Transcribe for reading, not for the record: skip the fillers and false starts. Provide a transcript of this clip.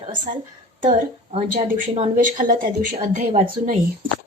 असाल तर ज्या दिवशी नॉनव्हेज खाल्लं त्या दिवशी अध्याय वाचू नये.